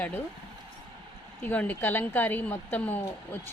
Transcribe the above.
ఇగోండి కలంకారీ మొత్తము వచ్చి.